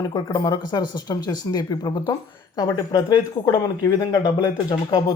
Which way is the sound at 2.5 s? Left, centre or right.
Left.